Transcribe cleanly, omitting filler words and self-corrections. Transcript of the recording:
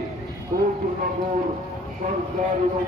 কোটনগর সরকারি।